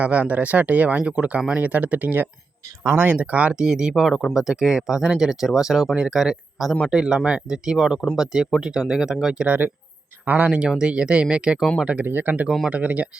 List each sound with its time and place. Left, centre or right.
0.0 s speech: right
3.5 s speech: centre
9.5 s speech: right
10.2 s speech: right
12.0 s speech: right